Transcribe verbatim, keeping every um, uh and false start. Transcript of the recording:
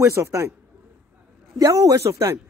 Waste of time. They are all waste of time.